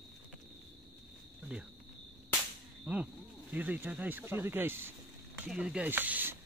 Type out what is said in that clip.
Dia. Siri guys, siri guys. Siri guys.